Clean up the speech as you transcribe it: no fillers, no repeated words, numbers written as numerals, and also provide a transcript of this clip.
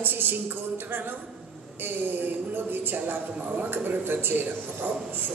Si incontrano e uno dice all'altro: ma guarda che brutta cera, però.